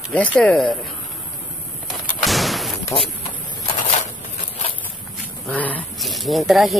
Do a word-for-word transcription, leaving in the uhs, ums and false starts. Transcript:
Blaster. Wah, ini yang terakhir.